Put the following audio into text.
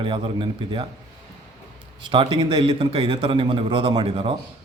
ಯಾವ್ದಾದ್ರು ನೆನಪಿದೆಯಾ? ಸ್ಟಾರ್ಟಿಂಗಿಂದ ಇಲ್ಲಿ ತನಕ ಇದೇ ಥರ ನಿಮ್ಮನ್ನು ವಿರೋಧ ಮಾಡಿದಾರೋ?